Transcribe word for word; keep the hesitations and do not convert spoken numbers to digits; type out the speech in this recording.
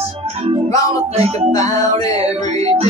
You're all I think about every day.